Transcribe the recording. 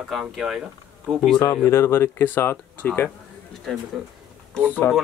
काम किया आएगा, 2 पीस रहेगा पूरा मिरर वर्क के साथ, ठीक है। इस टाइप में तो टोन टू tone.